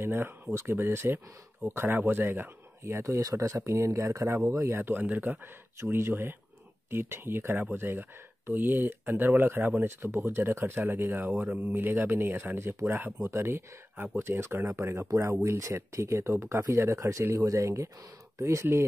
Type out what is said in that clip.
है ना, उसके वजह से वो ख़राब हो जाएगा। या तो ये छोटा सा पिनियन गियर ख़राब होगा या तो अंदर का चूड़ी जो है टीट ये ख़राब हो जाएगा। तो ये अंदर वाला ख़राब होने से तो बहुत ज़्यादा खर्चा लगेगा और मिलेगा भी नहीं आसानी से, पूरा हब मोटर ही आपको चेंज करना पड़ेगा, पूरा व्हील सेट, ठीक है। तो काफ़ी ज़्यादा खर्चीली हो जाएंगे। तो इसलिए।